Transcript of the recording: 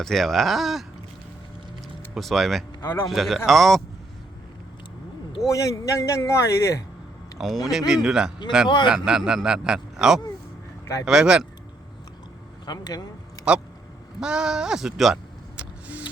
แท้วะผู้ซอยไหม เอาลองมือ เอา โอ้ยังง่อยอยู่ดิ เอายังดิ้นอยู่นะนั่นนั่นนั่นนั่นนั่นนั่นเอา ตาย ไปเพื่อน คำแข็ง ปั๊บมาสุดยอด